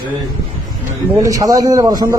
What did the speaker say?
মোবাইলটা সাজাই দিলে ভালো সুন্দর।